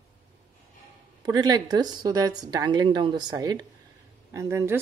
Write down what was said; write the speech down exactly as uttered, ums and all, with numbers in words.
Put it like this so that it's dangling down the side, and then just